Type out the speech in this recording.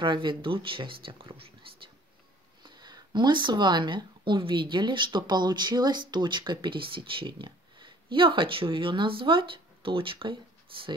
Проведу часть окружности. Мы с вами увидели, что получилась точка пересечения. Я хочу ее назвать точкой С.